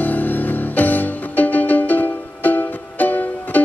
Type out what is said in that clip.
(no speech)